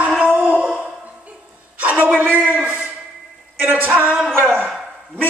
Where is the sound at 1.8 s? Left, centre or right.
Right.